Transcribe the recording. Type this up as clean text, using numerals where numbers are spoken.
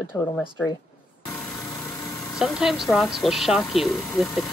A total mystery. Sometimes rocks will shock you with the